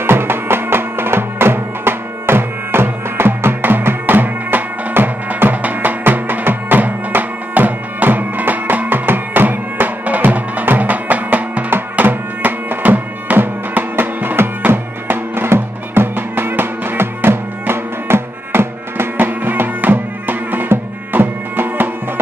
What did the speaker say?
(no speech)